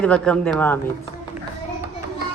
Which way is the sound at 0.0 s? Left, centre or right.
Centre.